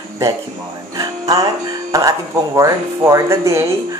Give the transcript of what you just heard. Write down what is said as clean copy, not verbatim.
Bekimon. At ang ating pong word for the day